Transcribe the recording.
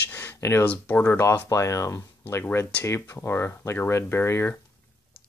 And it was bordered off by like red tape or like a red barrier.